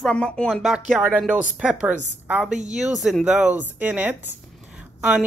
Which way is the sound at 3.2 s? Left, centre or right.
Right.